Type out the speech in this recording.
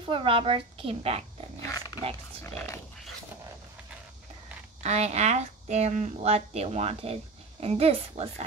Before Robert came back the next day, I asked them what they wanted, and this was